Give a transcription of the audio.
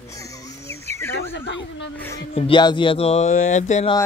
Ya si eso es de la.